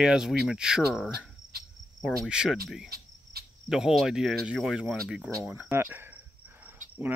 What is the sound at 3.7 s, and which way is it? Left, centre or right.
Speech, centre.